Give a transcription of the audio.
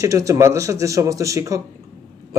সেটি হচ্ছে মাদ্রাসার যে সমস্ত শিক্ষক।